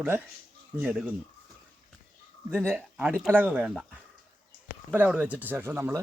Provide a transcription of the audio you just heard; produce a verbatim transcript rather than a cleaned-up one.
ഇവിടെ ഇനി എടുക്കുന്നു. ഇതിന്റെ അടിപ്പലക വേണ്ട. അടിപ്പലക അവിടെ വെച്ചിട്ട് ശേഷം നമ്മൾ.